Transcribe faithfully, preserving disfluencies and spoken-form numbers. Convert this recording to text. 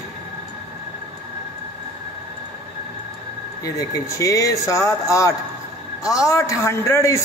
ये देखें छः सात आठ आठ हंड्रेड इस।